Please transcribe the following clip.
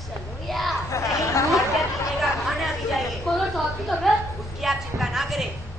चलो यार। नहीं, और क्या कीजिएगा, खाना भी जाइए। मगर साहब की तबीयत? उसकी आप चिंता ना करें।